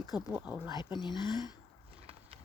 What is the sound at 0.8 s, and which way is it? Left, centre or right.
Speech, centre.